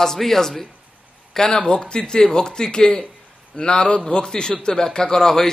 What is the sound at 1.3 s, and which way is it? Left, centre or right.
A man's voice, left.